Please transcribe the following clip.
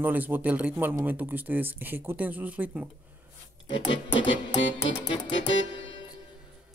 No les bote el ritmo al momento que ustedes ejecuten sus ritmos.